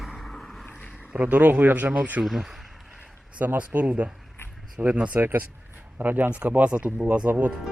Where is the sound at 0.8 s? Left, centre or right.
Left.